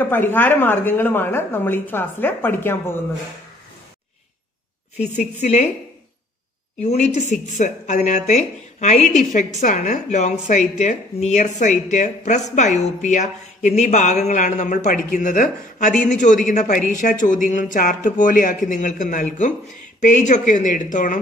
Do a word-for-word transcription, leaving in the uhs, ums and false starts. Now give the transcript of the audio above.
പരിഹാര മാർഗങ്ങളുമാണ് നമ്മൾ ഈ ക്ലാസ്സിൽ പഠിക്കാൻ പോകുന്നത്. ഫിസിക്സിലെ യൂണിറ്റ് സിക്സ്, അതിനകത്തെ I defects ആണ്. Long sight, near sight, presbyopia എന്നീ ഭാഗങ്ങളാണ് നമ്മൾ പഠിക്കുന്നത്. അതിൽ നിന്ന് ചോദിക്കുന്ന പരീക്ഷാ ചോദ്യങ്ങളും ചാർട്ട് പോലെയാക്കി നിങ്ങൾക്ക് നൽകും. പേജൊക്കെ ഒന്ന് എടുത്തോണം.